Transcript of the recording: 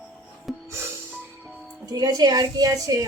ঠিক আছে, আর কি আছে?